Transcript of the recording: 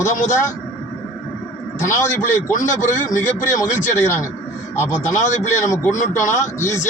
முத தானாபதி பிள்ளையை கொன்ன பிறகு மிகப்பெரிய மகிழ்ச்சி அடைகிறாங்க. அப்போ தனாவதி பிள்ளையை நம்ம கொன்னுட்டோம்னா ஈஸியாக.